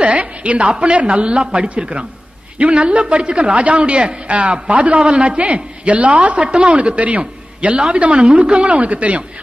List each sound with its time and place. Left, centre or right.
0.0 s a woman's voice: right